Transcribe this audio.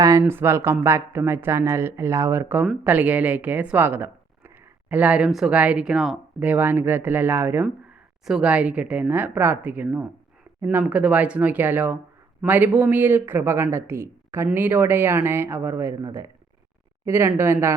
Friends, welcome back to my channel. എല്ലാവർക്കും തളികയിലേക്ക് സ്വാഗതം. എല്ലാവരും സുഖമായിരിക്കണോ? ദൈവാനുഗ്രഹത്തിൽ എല്ലാവരും സുഖമായിരിക്കട്ടെ എന്ന് പ്രാർത്ഥിക്കുന്നു. ഇന്ന് നമുക്കിത് വായിച്ചു നോക്കിയാലോ? മരുഭൂമിയിൽ കൃപ കണ്ടെത്തി, കണ്ണീരോടെയാണ് അവർ വരുന്നത്. ഇത് രണ്ടും എന്താണ്?